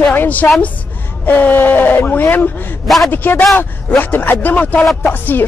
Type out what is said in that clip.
عين شمس. المهم بعد كده رحت مقدمه طلب تقصير.